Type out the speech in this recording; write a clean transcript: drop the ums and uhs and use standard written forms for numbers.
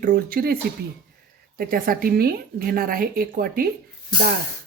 रोलची recipe. त्याच्यासाठी मी घेणार आहे एक वाटी डाळ.